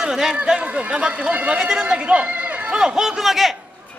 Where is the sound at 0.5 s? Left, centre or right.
Right.